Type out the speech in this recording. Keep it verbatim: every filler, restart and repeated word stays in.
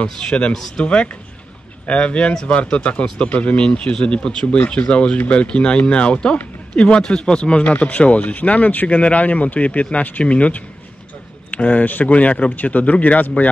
Z siedem stówek, e, więc warto taką stopę wymienić, jeżeli potrzebujecie założyć belki na inne auto i w łatwy sposób można to przełożyć. Namiot się generalnie montuje piętnaście minut, e, szczególnie jak robicie to drugi raz, bo ja